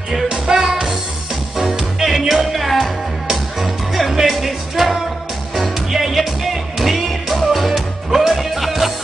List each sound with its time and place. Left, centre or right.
0.3 s music: centre